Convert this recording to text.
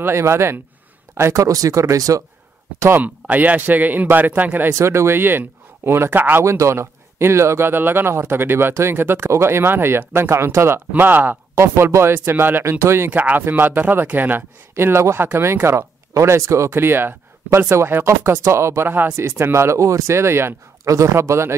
La imaadeen ay kor usii kordhayso. Tom ayaa sheegay in baaritaankan ay soo dhoweeyeen uuna ka caawin doono in la ogaado lagana hortago dhibaatooyinka dadka uga imaanaya dhanka cuntada. Ma aha qof walba oo isticmaala cuntooyinka caafimaad darrada keena in lagu xakamayn karo culayska oo keliya ah, balse waxay qof kasta oo barahaasi isticmaalo u horseedayaan cudurro badan.